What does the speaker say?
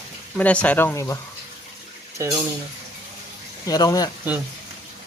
ไม่ได้ใส่ร่องนี้ป่ะ ใส่ตรงนี้นะ เนี่ยร่องเนี้ย อืม